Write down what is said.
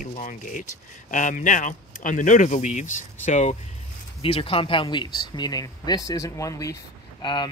Elongate. Now, on the note of the leaves, so these are compound leaves, meaning this isn't one leaf.